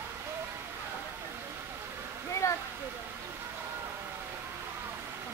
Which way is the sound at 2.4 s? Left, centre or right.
Left.